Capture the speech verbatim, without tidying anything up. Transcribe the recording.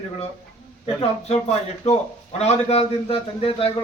ಎಷ್ಟು ಅಲ್ಪ ಸ್ವಲ್ಪ ಎಷ್ಟೋ ಅನಾದಿ ಕಾಲದಿಂದ ತಂದೆ ತಾಯಿಗಳು.